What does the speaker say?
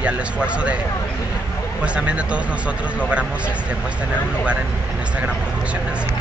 Al esfuerzo de, pues también de todos nosotros logramos pues tener un lugar en esta gran producción, así que.